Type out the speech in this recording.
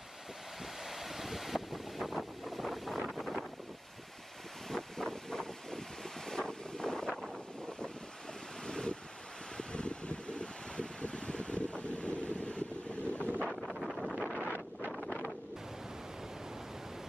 (no speech)